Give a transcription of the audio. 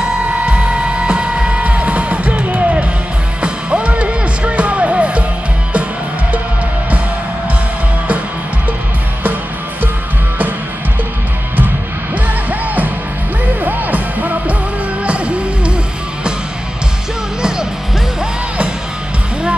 Dig it! Over here, scream over here. Here I can, little hair, gonna blow the attitude. So little, little hair. And I